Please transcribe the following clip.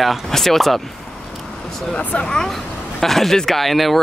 Yeah, say what's up. What's up? This guy, and then we're